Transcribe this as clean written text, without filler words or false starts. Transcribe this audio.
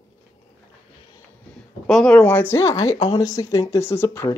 But otherwise, yeah, I honestly think this is a pretty